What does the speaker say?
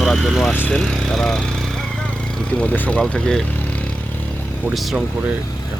করার জন্য আসছেন। তারা ইতিমধ্যে সকাল থেকে পরিশ্রম করে।